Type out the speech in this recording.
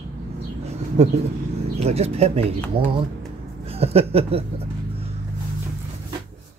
He's like, just pet me, you moron.